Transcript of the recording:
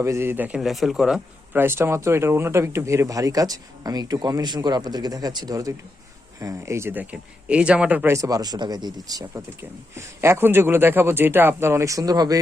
যে দেখেন র্যাফেল করা, প্রাইসটা মাত্র, এটার ওড়নাটা একটু ভেরে ভারী কাজ, আমি একটু কম্বিনেশন করে আপনাদেরকে দেখাচ্ছি, ধরো তো একটু। হ্যাঁ, এই যে দেখেন, এই জামাটার প্রাইসও 1200 টাকায় দিয়ে দিচ্ছি আপনাদেরকে আমি। এখন যেগুলো দেখাবো, যেটা আপনার অনেক সুন্দরভাবে।